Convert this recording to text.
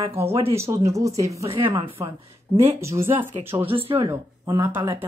Qu'on voit des choses nouvelles, c'est vraiment le fun. Mais je vous offre quelque chose juste là, là. On en parle à personne.